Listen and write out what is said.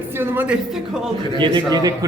Yanıma destek oldu. Yedek.